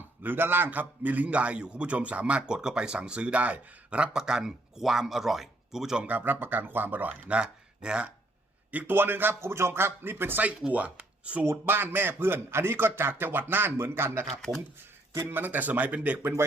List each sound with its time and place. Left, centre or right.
0.2 s a man's voice: right; by 6.0 s centre
6.0 s speech: right
7.3 s speech: centre
9.0 s speech: right
9.4 s speech: right
10.7 s speech: right
11.4 s speech: right
15.3 s speech: right